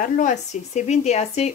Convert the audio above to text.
Así, se vende así.